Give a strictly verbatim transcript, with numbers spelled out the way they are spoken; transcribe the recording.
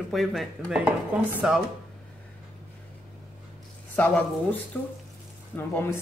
Depois venho com sal, sal a gosto, não vamos.